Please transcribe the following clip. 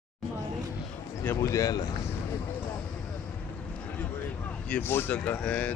ये अबू जहल है। ये वो जगह है।